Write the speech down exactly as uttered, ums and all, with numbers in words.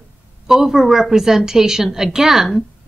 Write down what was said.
Overrepresentation again.